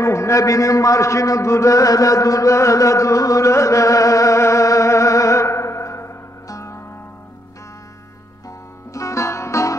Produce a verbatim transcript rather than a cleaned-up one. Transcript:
Nuh Nebi'nin marşını dur hele dur hele dur hele.